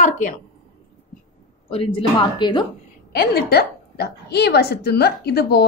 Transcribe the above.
Mark ചെയ്യണം. 1 ഇഞ്ചിൽ mark ചെയ്തു. എന്നിട്ട് ഈ വശത്തുനിന്ന് ഇതുപോലെ.